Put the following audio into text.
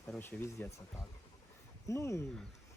Короче, везде це так. Ну і.